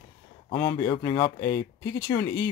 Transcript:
I'm going to be opening up a Pikachu and